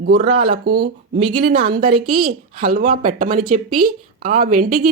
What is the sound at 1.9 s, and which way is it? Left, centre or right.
Speech, right.